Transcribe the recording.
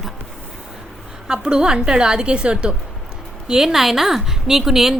అప్పుడు అంటాడు ఆదికేశవుడితో, ఏం నాయనా నీకు నేను